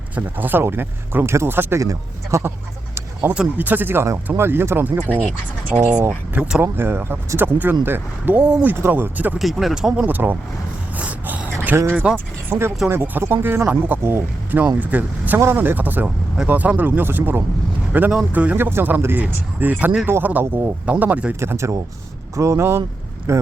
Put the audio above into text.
셋, 넷, 5살 어리네. 그럼 걔도 40대겠네요. 아무튼 잊혀지지가 않아요. 정말 인형처럼 생겼고 백옥처럼, 예, 진짜 공주였는데 너무 이쁘더라고요. 진짜 그렇게 이쁜 애를 처음 보는 것처럼. 걔가 형제복지원의 뭐 가족 관계는 아닌 것 같고 그냥 이렇게 생활하는 애 같았어요. 그러니까 사람들 음료수 심부름. 왜냐면 그 형제복지원 사람들이 이 밭일도 하러 나오고 나온단 말이죠. 이렇게 단체로. 그러면 예,